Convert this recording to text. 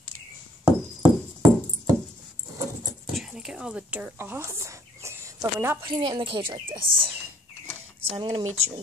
I'm trying to get all the dirt off, but we're not putting it in the cage like this. So I'm going to meet you.